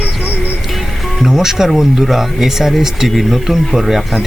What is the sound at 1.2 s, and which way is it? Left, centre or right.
Speech, centre.